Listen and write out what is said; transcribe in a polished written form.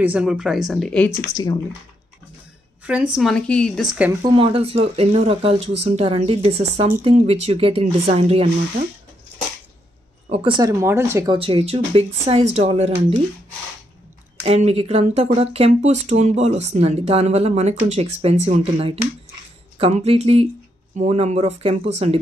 Reasonable price అండి, 860 only. Friends, మనకి this కెంపు మోడల్స్లో ఎన్నో రకాలు చూసుంటారండి. This is something which you get in Designery అనమాట. ఒక్కసారి మోడల్ చెక్అవుట్ చేయొచ్చు. Big size dollar అండి. అండ్ మీకు ఇక్కడంతా కూడా కెంపు స్టోన్ బాల్ వస్తుందండి. దానివల్ల మనకు కొంచెం ఎక్స్పెన్సివ్ ఉంటుంది item. Completely more number of కెంపుస్ అండి.